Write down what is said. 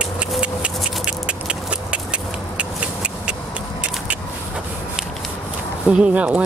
That one.